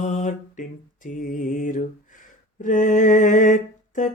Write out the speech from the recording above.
തിരു രക്ത.